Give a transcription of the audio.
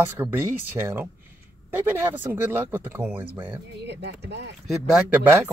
Oscar B's channel. They've been having some good luck with the coins, man. Yeah, you hit back to back. Hit back to back.